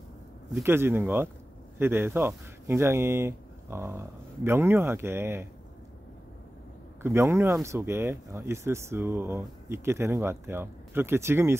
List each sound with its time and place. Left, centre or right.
0.6 s speech: centre
7.0 s speech: centre